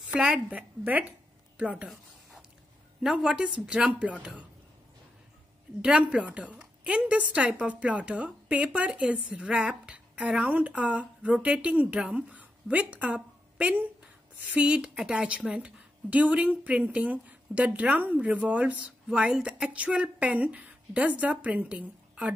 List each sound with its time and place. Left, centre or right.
0.1 s a woman's voice: centre
3.0 s a woman's voice: centre
5.8 s a woman's voice: centre
19.7 s a woman's voice: centre